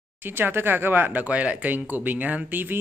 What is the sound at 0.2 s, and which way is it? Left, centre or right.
Speech, right.